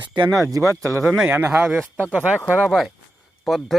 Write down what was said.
रस्त्यानं अजिबात चालत नाही आणि हा रस्ता कसा आहे, खराब आहे पद्धत.